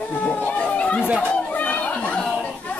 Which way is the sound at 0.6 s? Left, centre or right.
Left.